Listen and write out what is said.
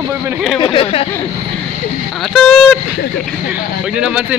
Ba binigay mo nun? Atut! Huwag niyo naman.